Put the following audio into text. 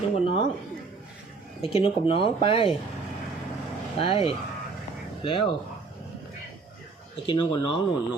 นมกับน้อง ไปกินนมกับน้องไป ไป เร็ว ไปกินนมกับน้องหนุน